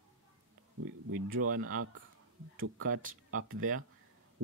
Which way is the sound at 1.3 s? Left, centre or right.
Right.